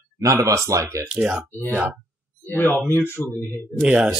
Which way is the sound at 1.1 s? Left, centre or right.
Centre.